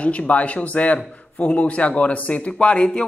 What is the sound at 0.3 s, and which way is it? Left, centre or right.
A man's voice, left.